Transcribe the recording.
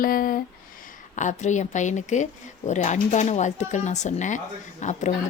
அப்புறம் என் பையனுக்கு ஒரு அன்பான வாழ்த்துக்கள் நான் சொன்னேன். அப்புறம் வந்து.